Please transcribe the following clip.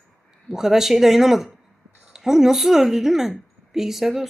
Bu kadar şey dayanamadım. Abi nasıl öldürdüm ben? Bilgisayarda.